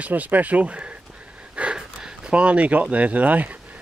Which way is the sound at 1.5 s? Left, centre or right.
Right.